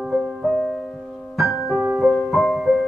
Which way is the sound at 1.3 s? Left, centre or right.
Centre.